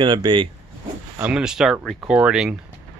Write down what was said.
I'm going to start recording.